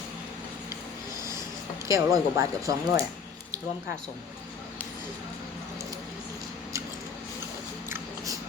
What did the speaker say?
แก้ว100 กว่าบาทเกือบ200อะรวมค่าส่ง